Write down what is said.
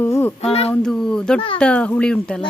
ಒಂದು ದೊಡ್ಡ ಹುಳಿ ಉಂಟಲ್ಲ.